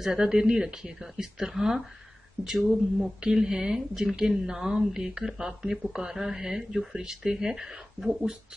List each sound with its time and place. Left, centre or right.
0.0 s speech: centre
3.2 s speech: centre